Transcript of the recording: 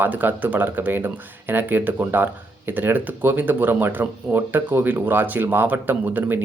பாதுகாத்து வளர்க்க வேண்டும் என கேட்டுக்கொண்டார். இதனையடுத்து கோவிந்தபுரம் மற்றும் ஒட்டக்கோவில் ஊராட்சியில் மாவட்ட முதன்மை